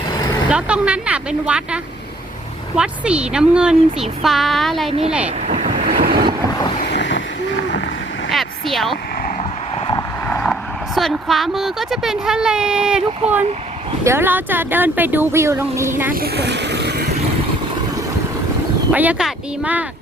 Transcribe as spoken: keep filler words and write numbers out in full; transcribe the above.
แล้วตรงนั้นน่ะเป็นวัดนะ วัดสีน้ำเงินสีฟ้าอะไรนี่แหละอืมแอบเสียว ส่วนขวามือก็จะเป็นทะเลทุกคน เดี๋ยวเราจะเดินไปดูวิวตรงนี้นะทุกคน บรรยากาศดีมาก